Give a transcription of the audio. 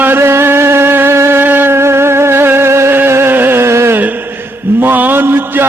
রে মন।